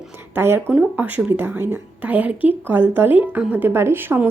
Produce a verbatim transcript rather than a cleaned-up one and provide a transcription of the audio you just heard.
তাই আর কোনো অসুবিধা হয় না। তাই আর কি কলতলেই আমাদের বাড়ির সমস্ত।